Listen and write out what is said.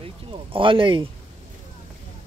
Olha aí.